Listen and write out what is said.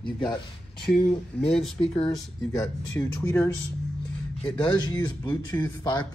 You've got two mid speakers, you've got two tweeters. It does use Bluetooth 5.